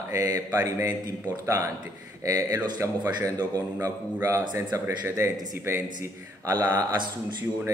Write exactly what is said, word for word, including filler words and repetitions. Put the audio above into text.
È parimenti importante eh, e lo stiamo facendo con una cura senza precedenti. Si pensi alla assunzione.